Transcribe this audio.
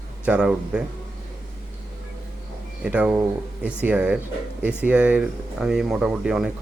চারা উঠবে। এটাও এসিআইয়ের আমি মোটামুটি অনেক।